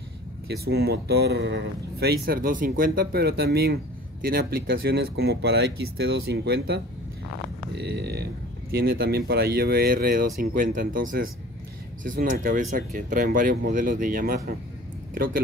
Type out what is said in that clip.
Que es un motor Fazer 250, pero también tiene aplicaciones como para XT250. Tiene también para YBR 250. Entonces es una cabeza que traen varios modelos de Yamaha. Creo que